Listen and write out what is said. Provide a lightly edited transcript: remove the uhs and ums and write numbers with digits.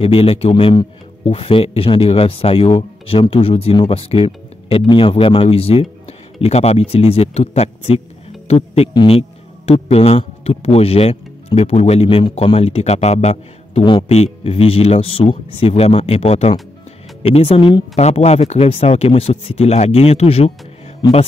Ebyen lè ke ou menm ou fè jan de rèv sa yo, jan m toujou di nou paske èdmi an vrèman rize, li kapab itilize tout taktik, tout teknik, tout plan, tout pwojè, ebyen pou l wè li menm kòman li te kapab twonpe vijilans ou, se vrèman enpòtan. Ebyen zanmi m, pa rapò avèk rèv sa yo ke mwen sot site la, genyen toujou, m panse.